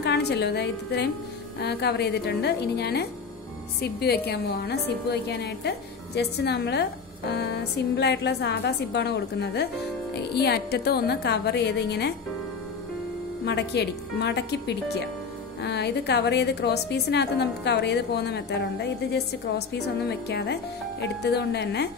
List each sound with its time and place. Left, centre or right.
0.0 s a woman's voice: left
13.5 s a woman's voice: left